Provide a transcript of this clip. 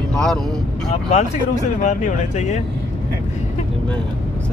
बीमार हूँ। आप मानसिक रूप से बीमार नहीं होने चाहिए। मैं।